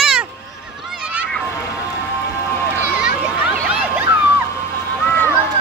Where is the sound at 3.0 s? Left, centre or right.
Right.